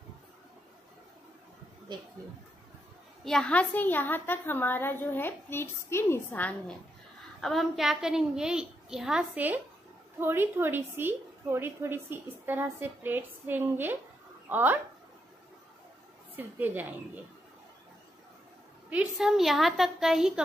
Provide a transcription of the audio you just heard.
देखिए यहाँ से यहाँ तक हमारा जो है प्लीट्स के निशान है। अब हम क्या करेंगे, यहाँ से थोड़ी थोड़ी सी इस तरह से प्लेट्स लेंगे और सिलते जाएंगे। प्लीट्स हम यहाँ तक का ही।